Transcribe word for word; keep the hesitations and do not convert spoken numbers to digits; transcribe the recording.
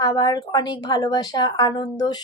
আবার অনেক ভালোবাসা, আনন্দ।